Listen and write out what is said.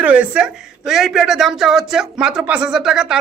রয়েছে। তো এই পেয়ারটার দাম চাওয়া হচ্ছে মাত্র 5000 টাকা। তার।